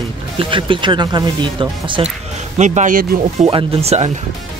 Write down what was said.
Picture-picture lang kami dito kasi may bayad yung upuan dun sa ano.